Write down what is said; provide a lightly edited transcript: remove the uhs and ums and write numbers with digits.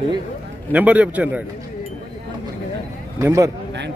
Number చెప్తాను Rayudu. Number.